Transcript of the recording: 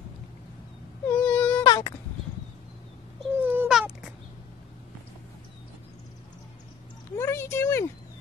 Bonk. Bonk. What are you doing?